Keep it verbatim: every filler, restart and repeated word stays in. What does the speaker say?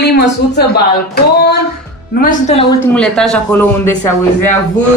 Măsuță, balcon. Nu mai suntem la ultimul etaj acolo unde se auzea.